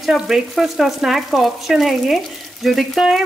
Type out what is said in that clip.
अच्छा ब्रेकफास्ट और स्नैक का ऑप्शन है ये, जो दिखता है।